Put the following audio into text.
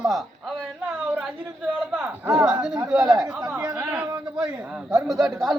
அவன் என்ன ஒரு 5 நிமிஷம் வேலை தான். 5 நிமிஷம் வேலை. வாங்க போய். கரும்பு காட்டு கால்.